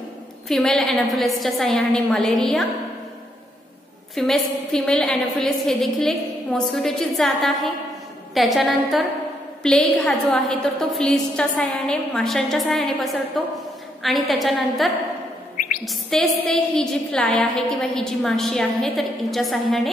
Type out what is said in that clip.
Female ॲनोफिलिसच्या साह्याने malaria, female ॲनोफिलिस हे देखील एक मॉस्किटोची जात आहे. त्याच्यानंतर प्लेग हा जो आहे तर तो फ्लीजच्या साह्याने, माशांच्या साह्याने पसरतो. आणि त्याच्यानंतर तेच ते ही जी फ्लाय आहे किंवा ही जी माशी आहे तर हिच्या साह्याने.